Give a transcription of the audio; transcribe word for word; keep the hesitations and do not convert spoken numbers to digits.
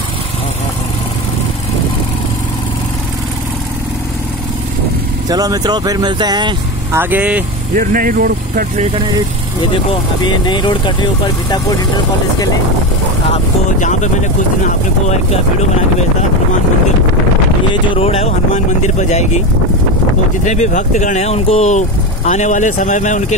चलो मित्रों फिर मिलते हैं आगे। ये नई रोड कट रही है एक, ये देखो अभी ये नई रोड कट रही है ऊपर बीताकोट इंटर कॉलेज के लिए। आपको जहाँ पे मैंने कुछ दिन आपने को एक वीडियो बना के भेजा था हनुमान मंदिर, ये जो रोड है वो हनुमान मंदिर पर जाएगी। तो जितने भी भक्तगण हैं उनको आने वाले समय में उनके।